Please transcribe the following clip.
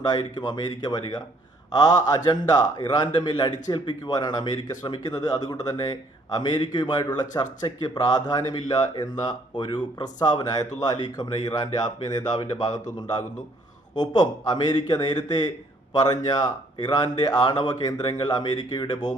ായിരിക്കും America വരിക. ആ agenda ഇറാന്റെ മേൽ അടിച്ചേൽപ്പിക്കുവാനാണ് അമേരിക്ക ശ്രമിക്കുന്നത്. അതുകൊണ്ട് തന്നെ അമേരിക്കയുമായിട്ടുള്ള ചർച്ചയ്ക്ക് പ്രാധാന്യമില്ല എന്ന ഒരു പ്രസ്താവന ആയത്തുള്ള അലി ഖമനയി ഇറാന്റെ ആത്മീയ നേതാവിന്റെ ഭാഗത്തുനിന്നുണ്ടാകുന്നു. ഒപ്പം അമേരിക്ക നേരത്തെ പറഞ്ഞ ഇറാന്റെ ആണവ കേന്ദ്രങ്ങൾ അമേരിക്കയുടെ